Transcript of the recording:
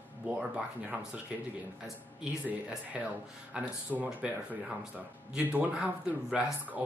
Water back in your hamster's cage again. It's easy as hell, and it's so much better for your hamster. You don't have the risk of